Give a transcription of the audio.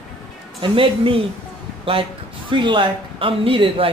And made me like feel like I'm needed right.